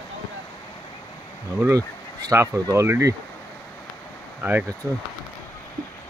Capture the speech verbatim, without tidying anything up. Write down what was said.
हाम्रो स्टाफहरू त अलरेडी आएको छ।